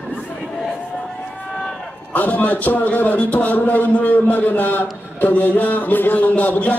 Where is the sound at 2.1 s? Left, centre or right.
Left.